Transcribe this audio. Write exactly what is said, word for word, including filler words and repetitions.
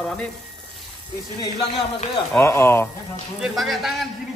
Ini isinya hilang ya, Mas, ya. Oh, oh. Pakai tangan gini.